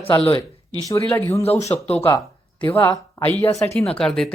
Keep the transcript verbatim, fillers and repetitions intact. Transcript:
चाललोय, ईश्वरीला घेऊन जाऊ शकतो का? तेव्हा आई यासाठी नकार देते.